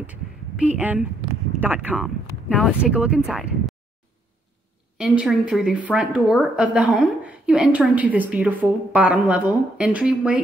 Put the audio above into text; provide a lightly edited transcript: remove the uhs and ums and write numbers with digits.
pm.com. Now let's take a look inside. Entering through the front door of the home, you enter into this beautiful bottom level entryway